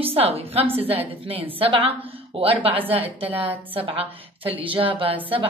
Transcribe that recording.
يساوي 5 زائد 2 7، و4 زائد 3 7، فالإجابة 7.